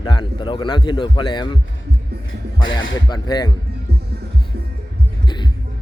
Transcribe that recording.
ด้านตลกก็นำทีมโดยพ่อแหลม พ่อแหลมเพชรบ้านแพง